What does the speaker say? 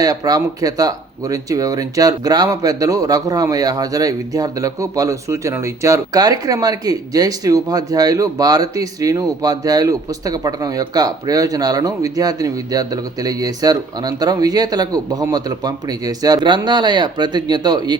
ప్రాముఖ్యత గురించి వివరించారు. గ్రామ పెద్దలు రఘురామయ్య హాజరై విద్యార్థులకు పలు సూచనలు ఇచ్చారు. కార్యక్రమానికి జయశ్రీ ఉపాధ్యాయులు, భారతి శ్రీను ఉపాధ్యాయులు పుస్తక పఠనం యొక్క ప్రయోజనాలను విద్యార్థిని విద్యార్థులకు తెలియజేశారు. అనంతరం విజేతలకు బహుమతులు పంపిణీ చేశారు. గ్రంథాలయ ప్రతిజ్ఞతో ఈ